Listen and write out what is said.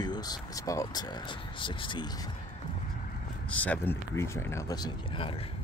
It's about 67 degrees right now, but it's gonna get hotter.